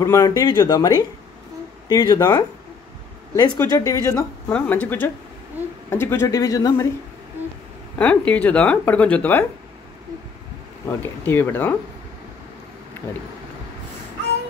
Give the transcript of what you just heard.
ఇప్పుడు మనం టీవీ చూద్దాం. మరి టీవీ చూద్దామా? లేచి కూర్చో, టీవీ చూద్దాం మనం. మంచి కూర్చో, మంచి కూర్చో, టీవీ చూద్దాం. మరి టీవీ చూద్దామా? పడుకొని చూద్దామా? ఓకే, టీవీ పెడదాం. రెడీ.